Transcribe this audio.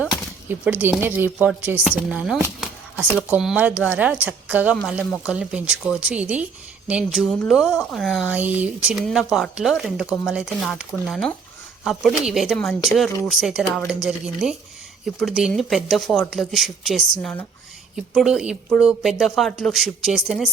ఇప్పుడు దీన్ని రీపాట్ చేస్తున్నాను. అసలు కొమ్మల ద్వారా చక్కగా మల్లె మొక్కల్ని పెంచుకోవచ్చు. ఇది నేను జూన్లో ఈ చిన్న పాట్లో 2 కొమ్మలు అయితే నాటుకున్నాను. అప్పుడు ఇవైతే మంచిగా రూట్స్ అయితే రావడం జరిగింది. ఇప్పుడు దీన్ని పెద్ద పాట్లోకి షిఫ్ట్ చేస్తున్నాను. ఇప్పుడు పెద్ద పాట్లోకి షిఫ్ట్ చేస్తేనే.